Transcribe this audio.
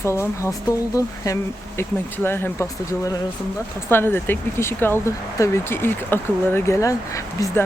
Falan hasta oldu. Hem ekmekçiler hem pastacılar arasında. Hastanede tek bir kişi kaldı. Tabii ki ilk akıllara gelen bizden.